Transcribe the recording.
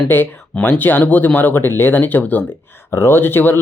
అంటే మంచి అనుభూతి మరొకటి లేదని చెబుతుంది. రోజు చివరిలో.